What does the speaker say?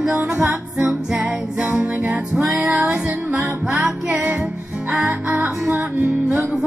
Gonna pop some tags, only got $20 in my pocket. I'm hunting, looking for.